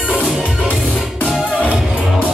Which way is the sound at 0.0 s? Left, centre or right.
Right.